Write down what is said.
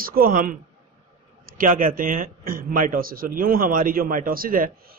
इसको हम क्या कहते हैं? माइटोसिस। और यूं हमारी जो माइटोसिस है।